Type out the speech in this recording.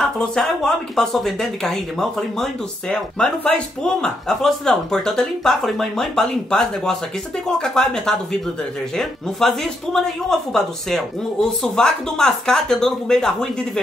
Ela falou assim, ah, é o homem que passou vendendo de carrinho de mão. Eu falei, mãe do céu, mas não faz espuma. Ela falou assim, não, o importante é limpar. Eu falei, mãe, mãe, pra limpar esse negócio aqui, você tem que colocar quase metade do vidro do detergente. Não fazia espuma nenhuma, fubá do céu. O sovaco do mascate andando pro meio da rua em dia de verão.